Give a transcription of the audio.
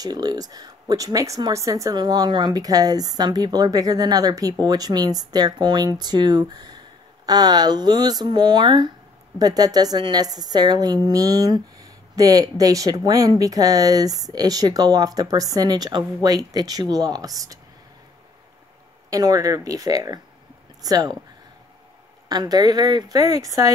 You lose, which makes more sense in the long run because some people are bigger than other people, which means they're going to lose more, but that doesn't necessarily mean that they should win because it should go off the percentage of weight that you lost in order to be fair. So I'm very, very, very excited.